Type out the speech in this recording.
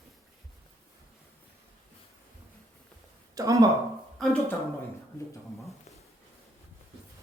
작은 방, 안쪽 작은 방입니다. 안쪽 작은 방.